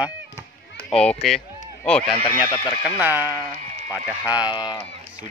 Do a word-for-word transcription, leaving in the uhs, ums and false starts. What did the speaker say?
Oke. Oh, dan ternyata terkena. Padahal sudah.